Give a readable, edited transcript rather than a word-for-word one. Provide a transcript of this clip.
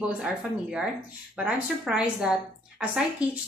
Both are familiar, but I'm surprised that as I teach